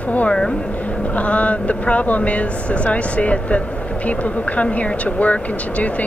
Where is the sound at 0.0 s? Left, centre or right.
Left.